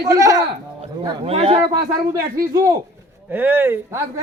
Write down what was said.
પાછળ પાછળ હું બેઠી છું. એ.